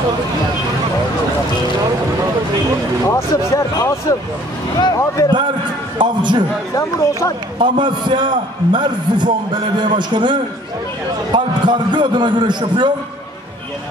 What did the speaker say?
Asım sert, Asım. Aferin. Berk Avcı. Sen vur Oğuzhan. Amasya Merzifon Belediye Başkanı Alp Kargı adına güreş yapıyor.